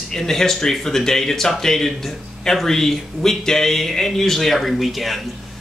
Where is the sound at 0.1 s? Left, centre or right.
Centre.